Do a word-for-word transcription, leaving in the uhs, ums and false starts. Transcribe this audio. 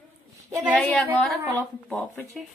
E, e, agora, aí agora coloca o poppet.